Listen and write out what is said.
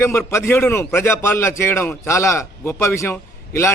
September 17ను ప్రజాపాలన చేయడం చాలా గొప్ప విషయం. ఇలా.